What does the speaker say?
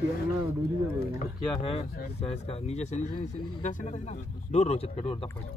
तो क्या है साइज का? नीचे से नीचे नीचे नीचे, इधर से ना, इधर से ना। डोर रोचत का डोर दफा।